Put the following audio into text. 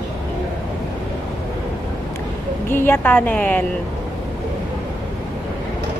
Gia Tunnel.